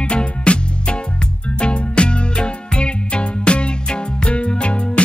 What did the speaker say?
(no speech)